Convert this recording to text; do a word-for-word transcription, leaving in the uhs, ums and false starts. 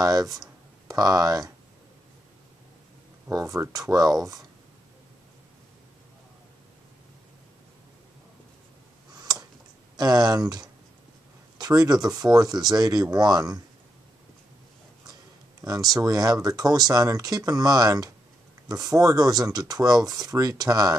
Pi over twelve. And three to the fourth is eighty-one. And so we have the cosine, and keep in mind, the four goes into twelve three times.